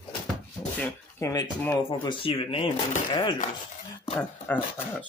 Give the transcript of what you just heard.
Can't let you motherfuckers see the name and the address.